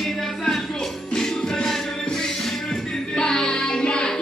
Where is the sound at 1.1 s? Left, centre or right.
Centre.